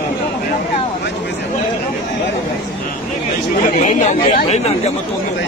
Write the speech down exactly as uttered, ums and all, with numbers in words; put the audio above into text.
Maina.